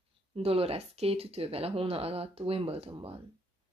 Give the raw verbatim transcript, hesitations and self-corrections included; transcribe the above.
Dolores két ütővel a hóna alatt Wimbledonban.